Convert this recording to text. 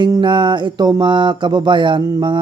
Na ito, mga kababayan, mga